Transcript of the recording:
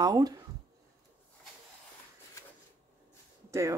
Deal.